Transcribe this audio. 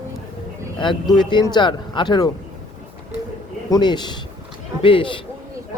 1 2 3 4 18 19 20।